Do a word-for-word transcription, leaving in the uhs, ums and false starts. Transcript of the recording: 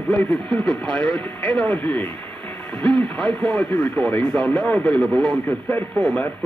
Latest super pirate, N R G. These high-quality recordings are now available on cassette format.